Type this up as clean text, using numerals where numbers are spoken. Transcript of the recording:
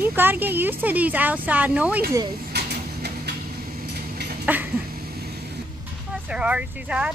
You got to get used to these outside noises. Bless her heart, she's hiding.